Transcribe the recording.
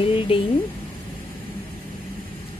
Building.